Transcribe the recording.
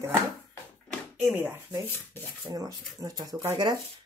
¿Vale? Y mirad, ¿veis? Mirad, tenemos nuestro azúcar glass.